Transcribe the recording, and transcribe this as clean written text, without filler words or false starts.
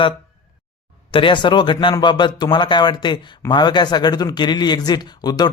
तर या सर्व घटनांबाबत तुम्हाला काय वाटते? महाविकास आघाडीतून केलेली एक्झिट उद्धव